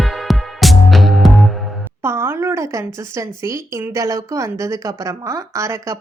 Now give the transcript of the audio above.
பாலோட கன்சிஸ்டன்சி இந்த அளவுக்கு வந்ததுக்கு அப்புறமா 1/2 கப்.